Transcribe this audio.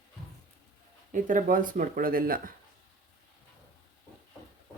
ಈ ಥರ ಬಾಲ್ಸ್ ಮಾಡ್ಕೊಳ್ಳೋದೆಲ್ಲ.